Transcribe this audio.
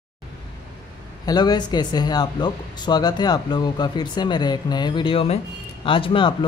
Hello guys, कैसे हैं आप लोग। स्वागत है आप लोगों का फिर से मेरे एक नए वीडियो में। आज मैं आप लोगों